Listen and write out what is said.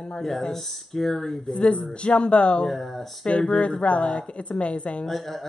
Yeah, the scary Babe This Ruth. jumbo Yeah, scary Babe Ruth relic. Bat. It's amazing.